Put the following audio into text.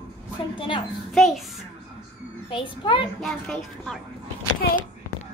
Something else. Face. Face part? Yeah, face part. Okay.